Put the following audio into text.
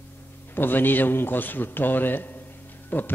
Può venire un costruttore, può